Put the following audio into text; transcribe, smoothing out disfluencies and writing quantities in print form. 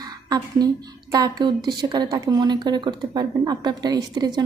আপনি তাকে উদ্দেশ্য করে, তাকে মনে করে করতে পারবেন। আপনি আপনার স্ত্রীর জন্য।